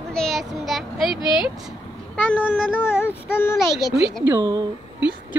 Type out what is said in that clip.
Buraya şimdi. Evet. Ben de onları uçtan oraya getirdim. Video.